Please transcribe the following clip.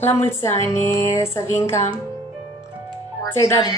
La mulți ani, Savinca! Ți-ai dat